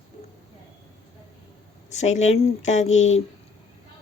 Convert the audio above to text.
ಸೈಲೆಂಟಾಗಿ.